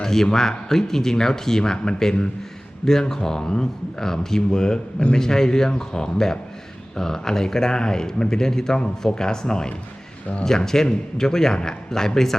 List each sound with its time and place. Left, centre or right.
0.0 s speech: centre
10.8 s speech: centre